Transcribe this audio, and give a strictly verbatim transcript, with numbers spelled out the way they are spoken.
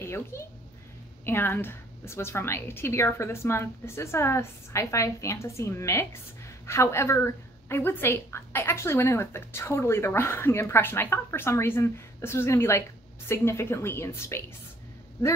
Aoki, and this was from my T B R for this month. This is a sci-fi fantasy mix. However, I would say I actually went in with the totally the wrong impression. I thought for some reason this was gonna be like significantly in space. There